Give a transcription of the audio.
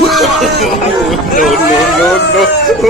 No, no, no, no.